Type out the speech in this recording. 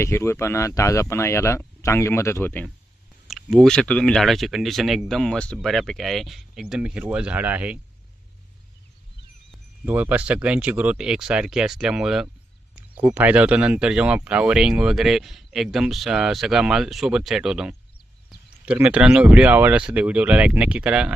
हिरवेपणा, ताजापणा याला चांगली मदत होते. बघू शकता तुम्ही, झाडाची कंडिशन एकदम मस्त बऱ्यापैकी आहे. एकदम हिरवं झाड आहे. जवळपास सगळ्यांची ग्रोथ एकसारखी असल्यामुळं खूप फायदा होतो. नंतर जेव्हा फ्लावरिंग वगैरे एकदम सगळा माल सोबत सेट होतो. तर मित्रांनो, व्हिडिओ आवडला असेल तर व्हिडिओला लाईक नक्की करा.